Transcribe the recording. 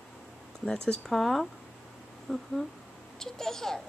That's his paw.